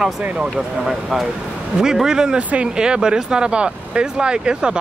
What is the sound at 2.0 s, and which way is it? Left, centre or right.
Speech, centre.